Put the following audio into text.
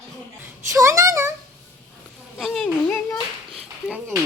শোনা না।